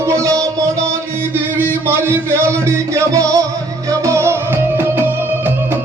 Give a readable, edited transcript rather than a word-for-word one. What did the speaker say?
બોલા મણાની દેવી મારી મેલડી કેવાય કેવાય.